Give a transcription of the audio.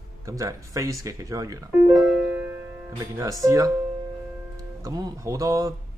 咁就係 phrase 嘅其中一員啦。咁你見到係 C 啦。咁好多。